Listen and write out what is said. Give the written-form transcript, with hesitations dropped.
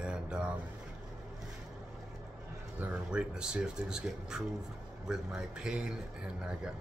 And they're waiting to see if things get improved with my pain, and I got